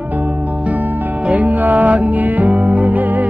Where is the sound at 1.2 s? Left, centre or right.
Right.